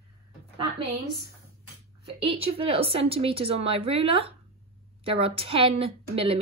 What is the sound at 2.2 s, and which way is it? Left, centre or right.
A woman's voice, centre.